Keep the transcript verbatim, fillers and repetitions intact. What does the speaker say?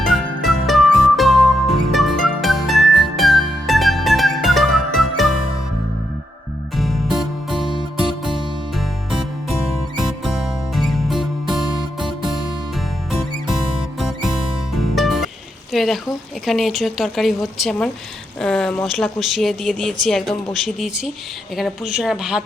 তো এই দেখো, এখানে এঁচোড়ের তরকারি হচ্ছে আমার, মশলা কষিয়ে দিয়ে দিয়েছি, একদম বসিয়ে দিয়েছি। এখানে পুজো ভাত।